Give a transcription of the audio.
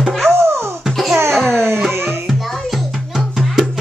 Hey! Slowly, no faster.